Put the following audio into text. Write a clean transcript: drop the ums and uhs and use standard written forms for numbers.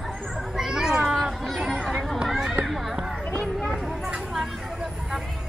Cream yan.